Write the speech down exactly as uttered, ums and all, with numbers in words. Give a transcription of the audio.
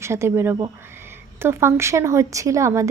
একসাথে বেরোবো। তো ফাংশন হচ্ছিল আমাদের।